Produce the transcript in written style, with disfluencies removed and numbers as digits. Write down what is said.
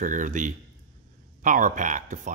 Trigger the power pack to fire.